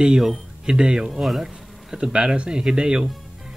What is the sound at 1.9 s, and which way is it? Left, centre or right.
Speech, centre.